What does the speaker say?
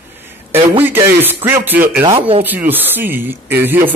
And we gave scripture, and I want you to see and hear for